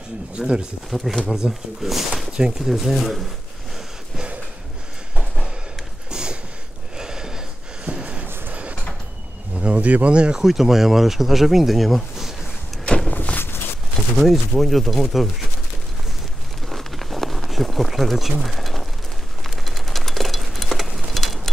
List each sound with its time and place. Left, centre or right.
0.4 s speech: right
0.8 s speech: centre
1.2 s speech: centre
1.8 s speech: centre
2.3 s speech: centre
2.7 s speech: centre
6.0 s a sound: centre
7.9 s a sound: right
9.6 s speech: right
10.1 s speech: right
10.4 s speech: centre
13.1 s a sound: left
14.2 s speech: centre
16.6 s a sound: centre